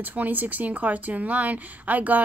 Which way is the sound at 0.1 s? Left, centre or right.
Right.